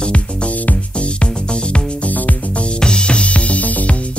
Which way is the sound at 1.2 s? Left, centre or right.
Left.